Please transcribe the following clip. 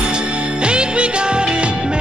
Ain't we got it?